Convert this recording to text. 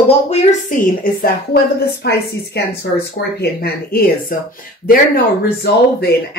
What we are seeing is that whoever the Pisces, Cancer, or Scorpion man is, they're now resolving.